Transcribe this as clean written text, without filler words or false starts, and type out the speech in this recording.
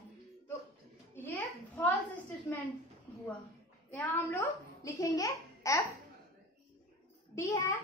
तो ये false statement हुआ। यहाँ हम लोग लिखेंगे FD है।